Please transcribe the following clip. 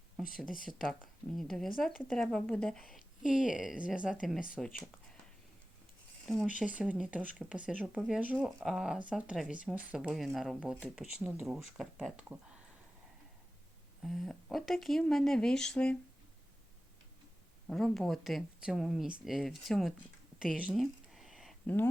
Ось десь отак мені дов'язати треба буде і зв'язати мисочок. Тому ще сьогодні трошки посиджу, пов'яжу, а завтра візьму з собою на роботу і почну другу шкарпетку. Отакі в мене вийшли роботи в цьому тижні. Ну,